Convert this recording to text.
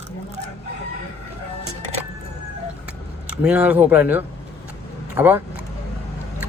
മീൻ നല്ല സൂപ്പറായിരുന്നു. അപ്പം.